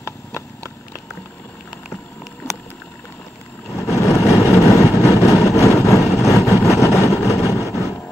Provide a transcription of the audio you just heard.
(no speech)